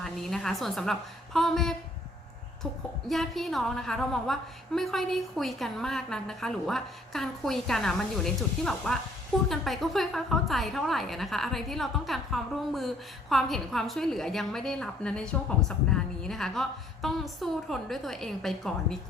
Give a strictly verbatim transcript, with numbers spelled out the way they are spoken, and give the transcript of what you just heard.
นี้นะคะ ส่วนสำหรับพ่อแม่ ทุกญาติพี่น้องนะคะ เรามองว่าไม่ค่อยได้คุยกันมากนักนะคะ หรือว่าการคุยกันอ่ะมันอยู่ในจุดที่แบบว่าพูดกันไปก็ไม่ค่อยเข้าใจเท่าไหร่นะคะ อะไรที่เราต้องการความร่วมมือความเห็นความช่วยเหลือยังไม่ได้รับนะในช่วงของสัปดาห์นี้นะคะ ก็ต้องสู้ทนด้วยตัวเองไปก่อนดีก